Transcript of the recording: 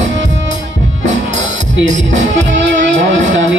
इस।